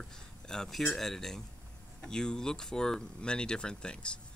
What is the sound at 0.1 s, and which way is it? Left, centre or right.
Speech, centre.